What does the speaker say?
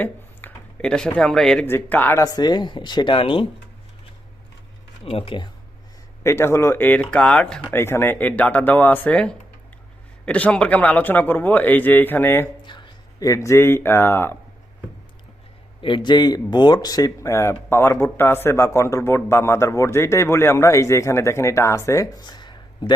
এটার সাথে আমরা এর যে কার্ড আছে সেটা আনি। ওকে, এটা হলো এর কার্ড, এখানে এর ডাটা দেওয়া আছে। এটা সম্পর্কে আমরা আলোচনা করব। এই যে এখানে এর যেই বোর্ড, সেই পাওয়ার বোর্ডটা আছে বা কন্ট্রোল বোর্ড বা মাদার বোর্ড যেইটাই বলি আমরা, এই যে এখানে দেখেন এটা আছে।